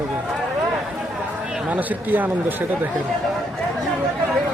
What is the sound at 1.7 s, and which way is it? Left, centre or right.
Speech, right.